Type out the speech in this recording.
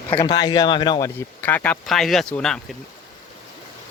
พากันพายเรือมาพี่น้อง วันนี้ขากลับพายเรือสู่น้ำขึ้น